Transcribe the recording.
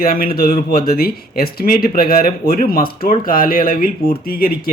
ഗ്രാമീണ തൊഴിലുറപ്പ് പദ്ധതി എസ്റ്റിമേറ്റ് പ്രകാരം ഒരു മസ്ട്രോൾ കാലയളവിൽ പൂർത്തീകരിക്കേണ്ട.